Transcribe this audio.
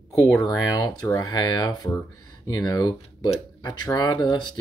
Quarter ounce or a half, or, you know, but I try to